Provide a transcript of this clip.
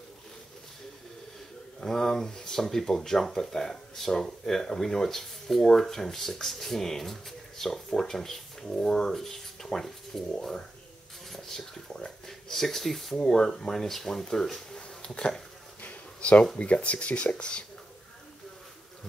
Some people jump at that. So we know it's 4 times 16. So 4 times 4 is 24. That's 64. Yeah. 64 minus 130. Okay. So we got 66.